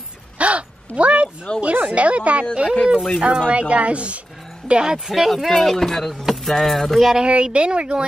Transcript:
What? You don't know what that is? I can't believe you're my daughter. Oh my gosh. Dad's favorite. I'm failing at it as a dad. We got to hurry. Then we're going.